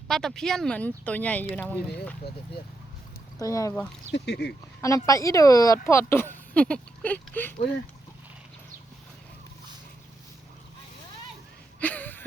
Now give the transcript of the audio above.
ปลาตะเพียนเหมือนตัวใหญ่อยู่นะมึง นี่ดิปลาตะเพียน ตัวใหญ่บ่ อันนั้นปลาอีเดือดพอตัว โอ้ย